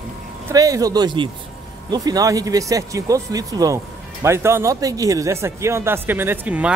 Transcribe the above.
3 ou 2 litros. No final a gente vê certinho quantos litros vão. Mas então anota aí, guerreiros, essa aqui é uma das caminhonetes que mais